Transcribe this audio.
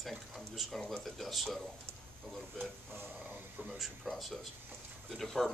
Think I'm just going to let the dust settle a little bit on the promotion process. The department.